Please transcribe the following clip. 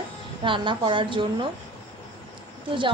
রান্না করার জন্য। তো।